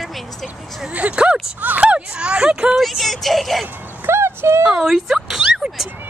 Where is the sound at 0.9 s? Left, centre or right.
Right.